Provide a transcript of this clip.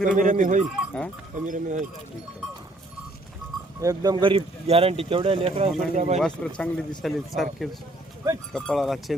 कमी रमी होईल. हा. कमी रमी होईल. एकदम गरीब, गॅरंटी केवढ्या लेकरांना. वासरं चांगली दिसायली, सारखेच कपाळाला.